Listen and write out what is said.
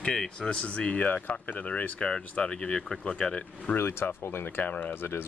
Okay, so this is the cockpit of the race car. Just thought I'd give you a quick look at it. Really tough holding the camera as it is.